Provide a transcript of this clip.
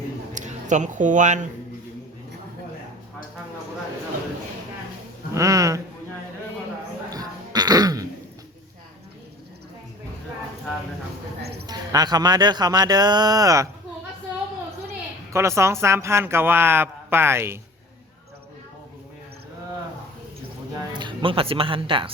สมควร เข้ามาเด้อ เข้ามาเด้อ คนละ 2-3 พันก็ว่าไป มึงผัดสิมาหันดาก